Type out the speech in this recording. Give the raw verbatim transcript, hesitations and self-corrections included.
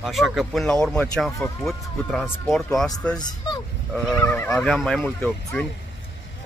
Așa că până la urmă ce am făcut cu transportul astăzi, uh, aveam mai multe opțiuni.